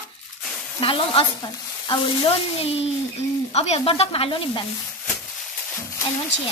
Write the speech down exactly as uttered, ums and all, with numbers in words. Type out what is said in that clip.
مع اللون الأصفر، أو اللون ال- الأبيض بردك مع اللون البني. ألوان شياكه.